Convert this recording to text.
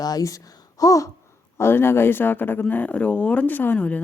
Guys. ഓ അതിനാ guys ആ കിടക്കുന്ന ഒരു ഓറഞ്ച് സാധനമല്ലേ?